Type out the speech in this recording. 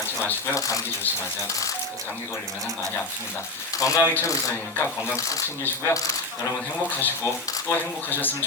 맞지 마시고요. 감기 조심하세요. 감기 걸리면 많이 아픕니다. 건강이 최우선이니까 건강 꼭 챙기시고요. 여러분 행복하시고 또 행복하셨으면.